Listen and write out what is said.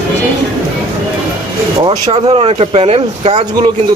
অসাধারণ একটা প্যানেল, কাজগুলো কিন্তু।